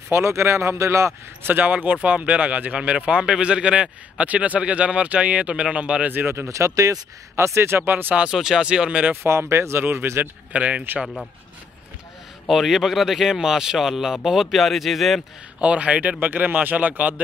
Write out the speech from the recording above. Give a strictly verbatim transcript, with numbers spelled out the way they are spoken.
Follow करें अल्हम्दुलिल्लाह। सजावल गोट फार्म डेरा गाजी खान, मेरे फार्म पे विजिट करें। अच्छी नस्ल के जानवर चाहिए तो मेरा नंबर है ज़ीरो तीन छत्तीस अस्सी छप्पन सात सौ छियासी और मेरे फार्म पे ज़रूर विजिट करें इंशाअल्लाह। और ये बकरा देखें माशाअल्लाह बहुत प्यारी चीज़ है और हाइटेड बकरे माशाअल्लाह कद।